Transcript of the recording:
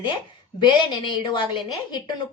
ಬೇಳೆ ನೆನೆ ಇಡುವಾಗಲೇನೆ ಹಿಟ್ಟನ್ನು.